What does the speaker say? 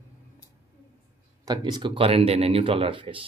तक इसको करंट देना है, न्यूट्रल और फेस।